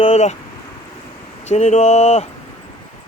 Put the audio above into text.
이리 와. 지현이 이리 와.